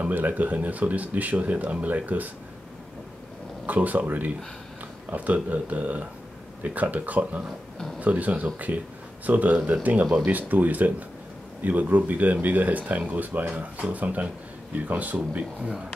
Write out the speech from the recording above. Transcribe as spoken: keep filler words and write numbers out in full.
Umbilical hernia. So this, this shows here the umbilicus close up already after the, the they cut the cord. Uh. So this one is okay. So the, the thing about these two is that it will grow bigger and bigger as time goes by. Uh. So sometimes it becomes so big. Yeah.